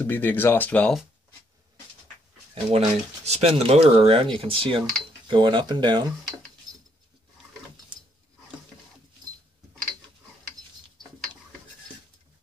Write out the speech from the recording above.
Would be the exhaust valve. And when I spin the motor around, you can see them going up and down.